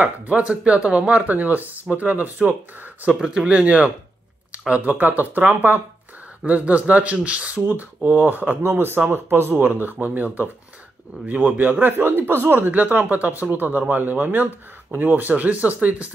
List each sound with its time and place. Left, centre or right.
0.0 s speech: right
3.2 s speech: centre